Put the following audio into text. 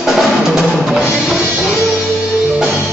(no speech)